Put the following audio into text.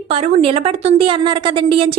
పరువు నిలబెడుతుంది అన్నారు కదండి అని.